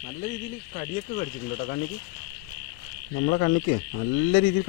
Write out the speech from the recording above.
നല്ല രീതിയിൽ കടിയൊക്കെ കടിച്ചിട്ടുണ്ട് കേട്ടോ കണ്ണിക്ക്. നമ്മളെ കണ്ണിക്ക് നല്ല രീതിയിൽ.